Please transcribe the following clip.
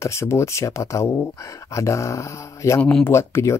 tersebut. Siapa tahu ada yang membuat video.